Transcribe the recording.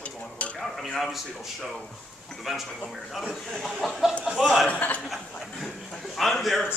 Going to work out. I mean, obviously it'll show eventually one way or another. But I'm there.